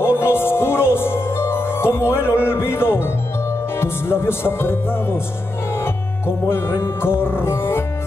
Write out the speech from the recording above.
Oscuros como el olvido, tus labios apretados como el rencor.